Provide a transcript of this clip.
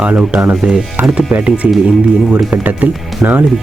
All out ஆனது. அடுத்து batting செய்த இந்திய அணி ஒரு கட்டத்தில் 4